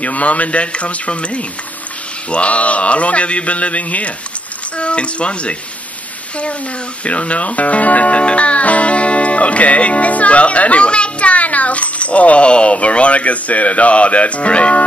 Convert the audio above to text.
Your mom and dad comes from Maine. Wow. How long have you been living here? In Swansea? I don't know. You don't know? Okay. Well, anyway. McDonald's. Oh, Veronica said it. Oh, that's great.